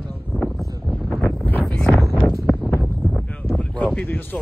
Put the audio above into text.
Could be. Yeah, but it could be the historic.